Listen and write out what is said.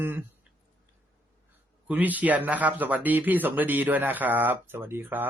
คุณวิเชียนนะครับ สวัสดีพี่สมฤดีด้วยนะครับ สวัสดีครับ